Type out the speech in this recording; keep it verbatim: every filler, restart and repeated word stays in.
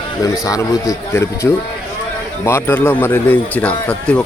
మేము సానుభూతి తెలుపుచు, బార్డర్లో మరణించిన ప్రతి ఒక్క.